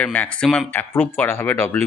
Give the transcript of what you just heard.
Maximum approve করা হবে।